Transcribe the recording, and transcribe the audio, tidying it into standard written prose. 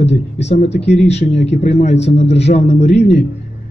І саме такі рішення, які приймаються на державному рівні,